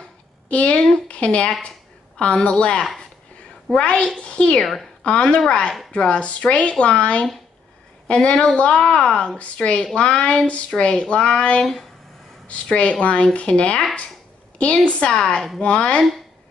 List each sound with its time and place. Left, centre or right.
0.5 s speech: left
3.8 s a woman's voice: left
14.9 s speech: left
15.1 s a woman's voice: centre